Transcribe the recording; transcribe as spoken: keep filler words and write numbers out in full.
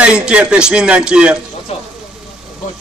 Szüleinkért és mindenkiért!